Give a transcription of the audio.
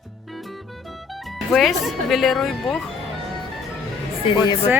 Весь Віллерой Бог. Оце.